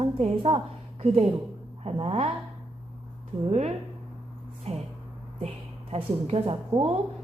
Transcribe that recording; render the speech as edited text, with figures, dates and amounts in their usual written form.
상태에서 그대로 하나, 둘, 셋, 넷. 다시 움켜잡고.